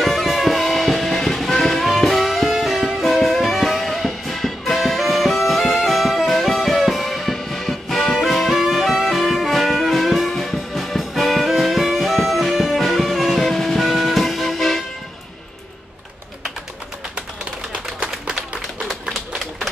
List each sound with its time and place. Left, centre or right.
0.0 s music: centre
17.7 s a sound: right
18.9 s typewriter: centre